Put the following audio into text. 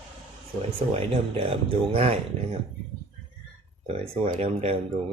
สวยๆเดิมๆดูง่ายนะครับ สวยๆเดิมๆดู